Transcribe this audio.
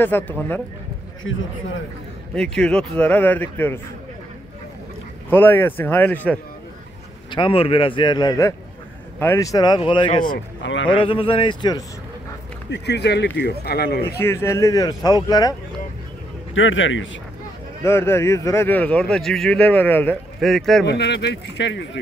Sattık onları? 230 lira verdik. 230 lira verdik diyoruz. Kolay gelsin, hayırlı işler. Çamur biraz yerlerde. Hayırlı işler abi, kolay gelsin. Ol, Allah razı Horozumuza ne istiyoruz? 250 diyor alan olur. 250 diyoruz. Tavuklara? 4'er 100. 4'er 100 lira diyoruz. Orada civcivler var herhalde. Ferikler mi? Onlara da 3'er 100 diyor.